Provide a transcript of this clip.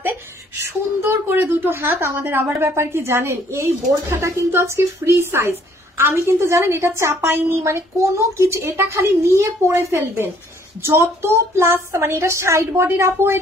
সুন্দর করে দুটো হাত। আমাদের আবার ব্যাপার কি জানেন, এই বোরখাটা কিন্তু আজকে ফ্রি সাইজ। আমি কিন্তু জানেন এটা চাপাইনি, মানে কোনো কিছু, এটা খালি নিয়ে পরে ফেলবেন। যত প্লাস, মানে এটা সাইড বডির আপু।